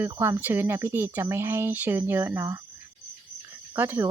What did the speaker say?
คือความชื้นเนี่ยพี่ดีจะไม่ให้ชื้นเยอะเนาะ ก็ถือ